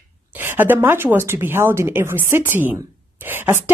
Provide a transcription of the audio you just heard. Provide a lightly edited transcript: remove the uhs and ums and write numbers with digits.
The march was to be held in every city.